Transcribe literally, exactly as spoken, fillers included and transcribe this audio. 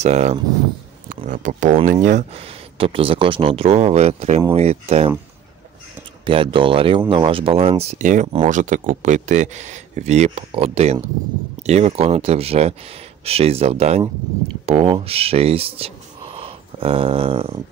Це поповнення. Тобто за кожного друга ви отримуєте п'ять доларів на ваш баланс і можете купити V I P один і виконувати вже шість завдань по шість.